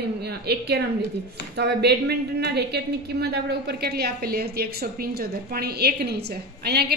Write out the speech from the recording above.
એક કેરમ લીધી. તો હવે બેડમિન્ટનના રેકેટની કિંમત આપણે ઉપર કેટલી આપેલી હતી? 175, પણ એ એકની છે. અહીંયા.